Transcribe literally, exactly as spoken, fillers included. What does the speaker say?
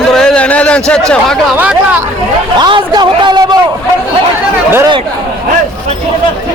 এই দেন, এই দেন, আচ্ছা পাগলা পাগলা আজকে হতাই লেবো। ব্রেক।